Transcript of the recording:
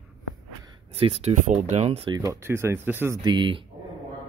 The seats do fold down, so you've got two seats. This is the